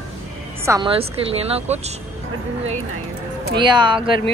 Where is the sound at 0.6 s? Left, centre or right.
Centre.